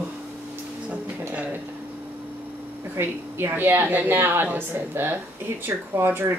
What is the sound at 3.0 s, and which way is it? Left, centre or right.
A woman's voice, right.